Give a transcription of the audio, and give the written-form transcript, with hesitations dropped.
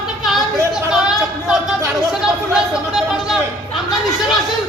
कपडे काढून चपलीवरती गाढवावरती बसलाय. कपडे पडला आमचा निषेध असेल.